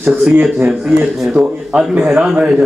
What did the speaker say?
शख्सियत है, तो आदमी हैरान रह।